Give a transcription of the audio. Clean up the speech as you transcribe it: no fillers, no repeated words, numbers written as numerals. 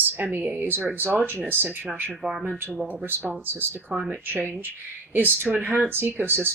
MEAs or exogenous international environmental law responses to climate change is to enhance ecosystem.